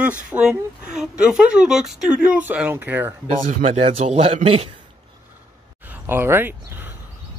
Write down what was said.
This from the Official Duck Studios. I don't care. This is if my dad's will let me. All right.